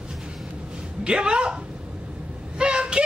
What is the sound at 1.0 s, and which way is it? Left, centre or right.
Speech, centre.